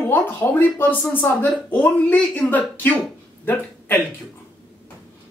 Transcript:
Want how many persons are there only in the queue, that LQ.